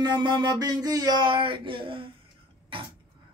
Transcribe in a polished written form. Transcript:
Mama Bingo yard.